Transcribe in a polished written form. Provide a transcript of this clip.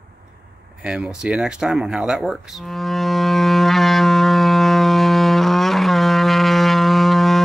And we'll see you next time on how that works.